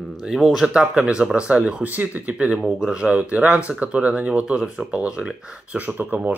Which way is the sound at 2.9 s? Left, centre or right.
Right.